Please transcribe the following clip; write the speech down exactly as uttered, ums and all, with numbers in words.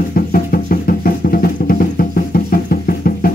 (no speech)